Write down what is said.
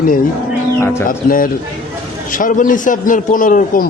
নেই। আচ্ছা। আপনার সর্বনিচে আপনার 15 কম।